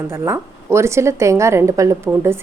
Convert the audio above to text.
வந்துடலாம். ஒரு சில்லு தேங்காய், 2 பல்லு பூண்டு.